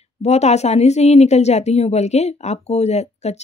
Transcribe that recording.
बहुत आसानी से ही निकल जाती हैं उबल के। आपको कच्चा।